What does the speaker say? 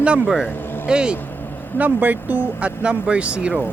Number 8, number 2 at number 0.